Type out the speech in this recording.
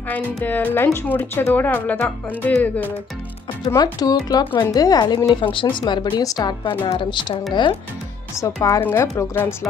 And lunch முடித்ததோடு அவ்வளோதான் வந்து. அப்புறமா 2 o'clock வந்து அலுமினி ஃபங்க்ஷன்ஸ் மறுபடியும் ஸ்டார்ட் பண்ண ஆரம்பிச்சிட்டாங்க. ஸோ பாருங்கள் ப்ரோக்ராம்ஸ்லாம்.